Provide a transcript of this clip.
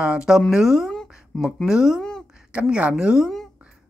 Tôm nướng, mực nướng, cánh gà nướng.